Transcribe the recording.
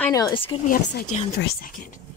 I know, it's going to be upside down for a second.